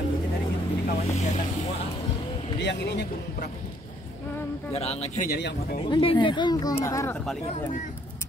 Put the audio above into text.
Dari situ, jadi kawannya kelihatan semua. Jadi yang ininya Gunung Perahu. Biar angannya jadi yang mana? Udah jatuhin kalau nggak taruh. Terbalik itu yang itu.